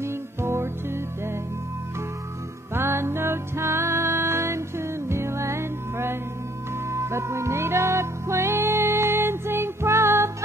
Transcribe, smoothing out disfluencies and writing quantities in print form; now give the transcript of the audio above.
For today, find no time to kneel and pray, but we need a cleansing from.